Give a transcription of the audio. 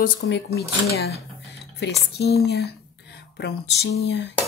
Comer comidinha fresquinha, prontinha.